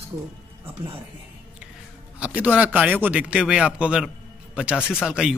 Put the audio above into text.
को अपना रहे हैं। आपके द्वारा कार्यों को देखते हुए आपको अगर 85 साल का।